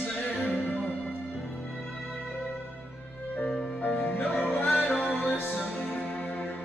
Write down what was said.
You know I don't listen.